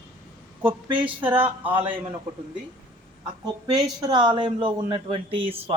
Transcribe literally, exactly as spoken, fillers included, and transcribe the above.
కొప్పేశ్వర ఆలయం అని ఒకటి ఉంది. ఆ కొప్పేశ్వర ఆలయంలో ఉన్నటువంటి స్వా.